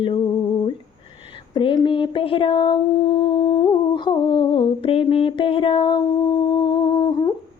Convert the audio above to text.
લોલ. પ્રેમે પહેરાવું હો, પ્રેમે પહેરાવું.